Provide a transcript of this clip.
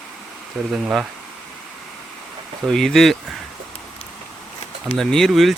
தெரியுதுங்களா? ஸோ இது அந்த நீர்வீழ்ச்சி.